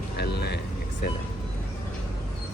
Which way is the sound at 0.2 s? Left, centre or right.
Left.